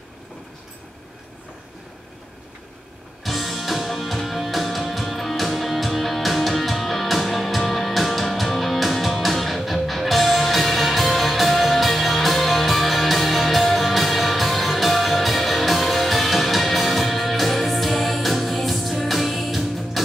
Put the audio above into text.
The greatest day in history.